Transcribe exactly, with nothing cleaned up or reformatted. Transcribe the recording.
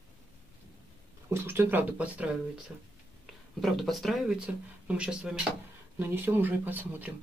Ой, слушайте, он правда подстраивается. Он правда подстраивается. Но мы сейчас с вами нанесем уже и посмотрим.